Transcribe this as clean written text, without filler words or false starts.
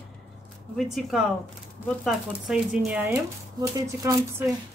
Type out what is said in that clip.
вытекал. Вот так вот соединяем вот эти концы.